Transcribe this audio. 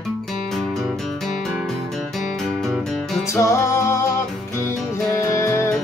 The Talking Heads.